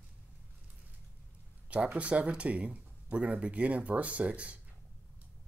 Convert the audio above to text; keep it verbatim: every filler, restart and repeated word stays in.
Chapter seventeen, we're gonna begin in verse six.